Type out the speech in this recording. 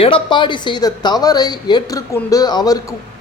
எடப்பாடி செய்த தவறை ஏற்றுக்கொண்டு அவருக்கு